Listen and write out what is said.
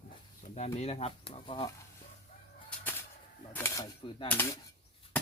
ส่วนด้านนี้นะครับแล้วก็ เราจะใส่ฟืนด้านนี้